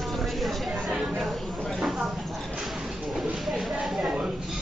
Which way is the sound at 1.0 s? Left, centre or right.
Centre.